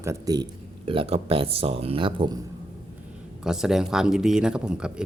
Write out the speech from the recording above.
กติแล้วก็ 82 นะครับผม ก็แสดงความยินดีนะครับผมกับ